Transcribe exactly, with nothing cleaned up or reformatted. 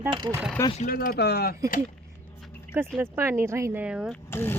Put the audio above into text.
दाखवू का? कसलं आता? कसलंच पाणी राहीना.